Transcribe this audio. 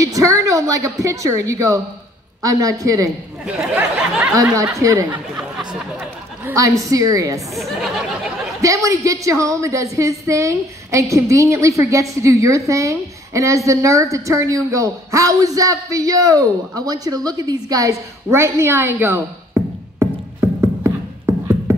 You turn to him like a pitcher and you go, I'm not kidding. I'm not kidding. I'm serious. Then when he gets you home and does his thing and conveniently forgets to do your thing and has the nerve to turn you and go, how was that for you? I want you to look at these guys right in the eye and go,